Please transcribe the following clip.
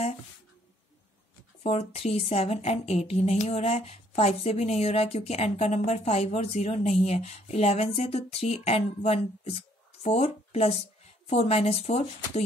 है, 4 3 7 एंड 8 ही नहीं हो रहा है। 5 से भी नहीं हो रहा है क्योंकि एंड का नंबर 5 और 0 नहीं है। 11 से तो 3 and 1 4 plus 4 minus 4, तो।